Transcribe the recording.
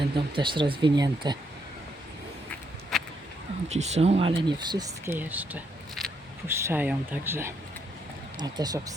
Będą też rozwinięte. Pąki są, ale nie wszystkie jeszcze puszczają, także a też.